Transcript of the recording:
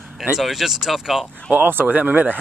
And so it's just a tough call. Well, also with him, he made a